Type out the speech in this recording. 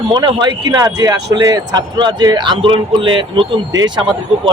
মনে হয় কিনা যে আসলে ছাত্ররা যে আন্দোলন করলে নতুন দেশ আমাদেরকে উপহার